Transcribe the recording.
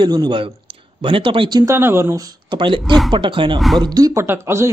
Fail हुनुभयो भने तपाईँ चिन्ता नगर्नुहोस्, तपाईँले एक पटक होइन बरु दुई पटक अझै।